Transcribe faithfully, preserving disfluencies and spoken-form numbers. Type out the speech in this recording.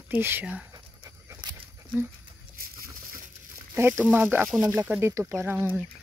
Siya. Hmm. Kahit umaga ako naglakad dito, parang.